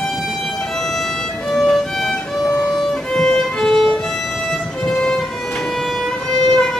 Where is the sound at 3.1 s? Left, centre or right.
Centre.